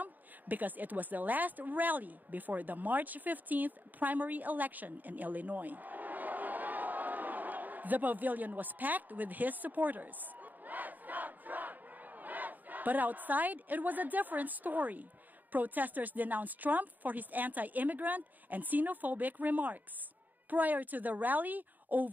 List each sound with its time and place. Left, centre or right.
0.0 s a woman's voice: right